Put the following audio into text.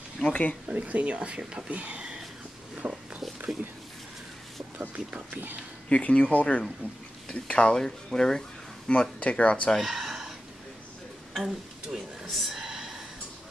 Okay. Let me clean you off here, puppy. Puppy. Puppy, puppy. Here, can you hold her collar, whatever? I'm gonna take her outside. I'm doing this.